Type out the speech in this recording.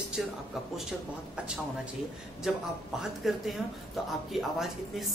आपका पोस्चर बहुत अच्छा होना चाहिए। जब आप बात करते हैं तो आपकी आवाज़ इतनी।